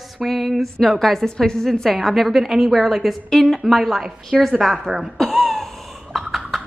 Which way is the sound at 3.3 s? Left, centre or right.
Centre.